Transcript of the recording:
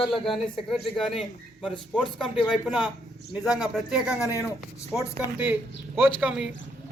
కానీ సెక్రటరీ కానీ మరి స్పోర్ట్స్ కమిటీ వైపున నిజంగా ప్రత్యేకంగా నేను sports committee coach.